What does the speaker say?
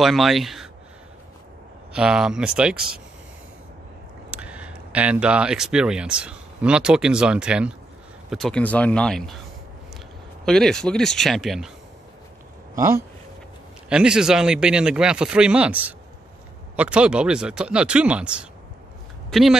By my mistakes and experience. I'm not talking zone 10, we're talking zone 9. Look at this champion. Huh? And this has only been in the ground for 3 months. October, what is it? No, 2 months. Can you imagine?